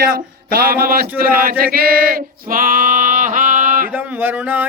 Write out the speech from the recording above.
కామవస్తు రాజకే స్వాహా. ఇదం వరుణాయ.